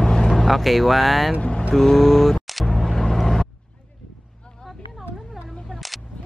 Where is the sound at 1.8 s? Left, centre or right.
Centre.